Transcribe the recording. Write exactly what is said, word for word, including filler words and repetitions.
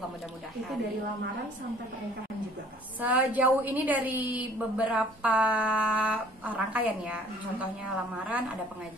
Mudah-mudahan. Itu dari lamaran sampai pernikahan juga, Kak? Sejauh ini dari beberapa rangkaian ya, hmm. Contohnya lamaran, ada pengajian.